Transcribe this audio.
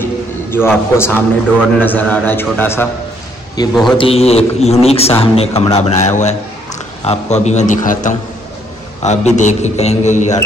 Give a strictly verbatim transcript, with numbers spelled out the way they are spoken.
जो आपको सामने डोर नज़र आ रहा है छोटा सा, ये बहुत ही एक यूनिक सा हमने कमरा बनाया हुआ है। आपको अभी मैं दिखाता हूँ, आप भी देख के कहेंगे यार।